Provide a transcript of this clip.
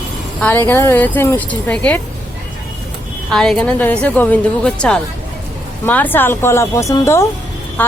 আর এখানে রয়েছে মিষ্টির প্যাকেট, আর এখানে রয়েছে গোবিন্দভোগের চাল। মার চাল কলা পছন্দ।